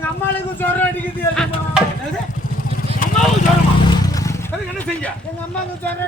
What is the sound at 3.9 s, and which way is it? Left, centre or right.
Music, centre.